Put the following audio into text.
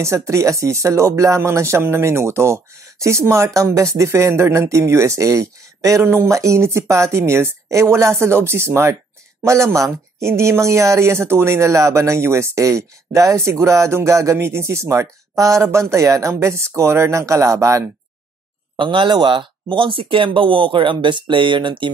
At 3 assists sa loob lamang ng 9 na minuto. Si Smart ang best defender ng Team USA. Pero nung mainit si Patty Mills, eh wala sa loob si Smart. Malamang hindi mangyari yan sa tunay na laban ng USA dahil siguradong gagamitin si Smart para bantayan ang best scorer ng kalaban. Pangalawa, mukhang si Kemba Walker ang best player ng Team